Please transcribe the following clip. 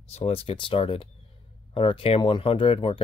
So let's get started. On our CAM100, we're